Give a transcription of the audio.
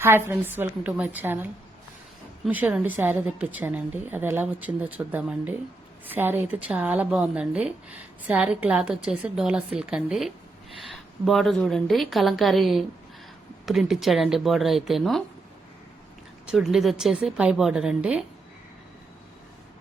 Hi friends, welcome to my channel. Meesho నుండి శారీ తెప్పించానండి. అది ఎలా వచ్చిందో చూద్దామండి. శారీ అయితే చాలా బాగుందండి. శారీ క్లాత్ వచ్చేసి డోలా సిల్క్ అండి. బార్డర్ చూడండి, కలంకారీ ప్రింట్ ఇచ్చాడండి బార్డర్ అయితేను. చూడండి, ఇది వచ్చేసి పై బార్డర్ అండి.